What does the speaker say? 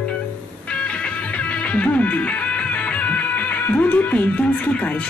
Bundi. Bundi paintings की कार्यशाला।